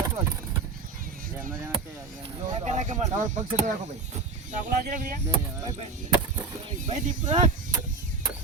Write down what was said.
તમારો પગ સીધો રાખો ભાઈ. ભાઈ દીપક.